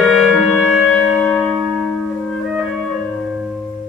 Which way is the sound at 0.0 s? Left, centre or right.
Centre.